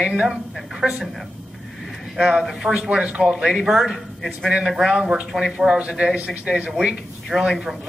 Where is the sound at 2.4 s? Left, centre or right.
Centre.